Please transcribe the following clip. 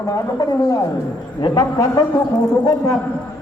มาลงมาเรื่อยๆ เห็นนำกันเบิดสู่ผู้สู่คนครับ